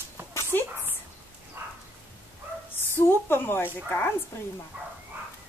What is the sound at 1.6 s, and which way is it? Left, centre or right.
Bow-wow, right.